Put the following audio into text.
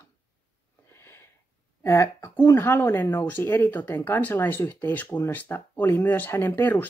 Kun Halonen nousi eritoten kansalaisyhteiskunnasta, oli myös hänen.